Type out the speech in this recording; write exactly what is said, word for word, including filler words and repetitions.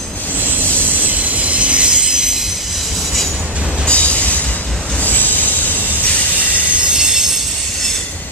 (no speech)